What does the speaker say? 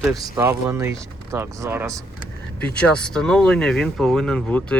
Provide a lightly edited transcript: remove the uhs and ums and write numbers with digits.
Вставлений так зараз. Під час встановлення він повинен бути.